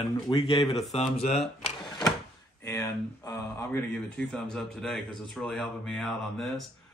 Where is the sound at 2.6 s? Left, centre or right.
Centre.